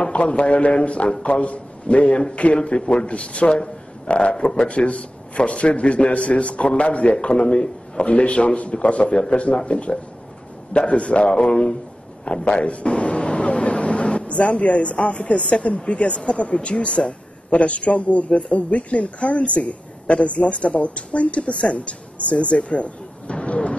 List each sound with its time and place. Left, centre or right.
0.0 s a man's voice: left
8.0 s a woman's voice: left
12.3 s a man's voice: left
21.7 s music: left